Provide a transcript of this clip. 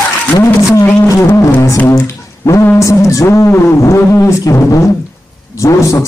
मलाई त्यसमा केही पनि भनेको छैन। मलाई लाग्छ कि जो whoever is capable, जो सक्छ।